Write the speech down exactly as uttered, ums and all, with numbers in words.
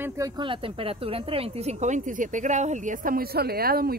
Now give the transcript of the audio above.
Hoy con la temperatura entre veinticinco y veintisiete grados, el día está muy soleado, muy